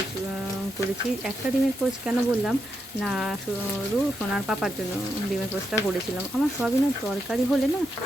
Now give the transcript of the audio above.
করেছি। একটা ডিমের পোচ কেন বললাম না, শুধু সোনার পাপার জন্য ডিমের পোচটা করেছিলাম। আমার সয়াবিনের তরকারি হলে না।